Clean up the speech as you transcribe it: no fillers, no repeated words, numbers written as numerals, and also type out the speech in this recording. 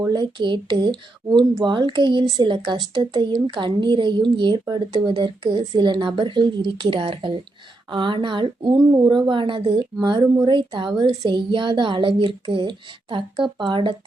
போல கேட்டு உன் வாழ்க்கையில் சில கஷ்டத்தையும் கண்ணீரையும் ஏற்படுத்துவதற்கு சில நபர்கள் இருக்கிறார்கள். ஆனால் உன் உறவானது மறுமுறை தவறு செய்யாத அளவிற்கு தக்க பாடத்தை.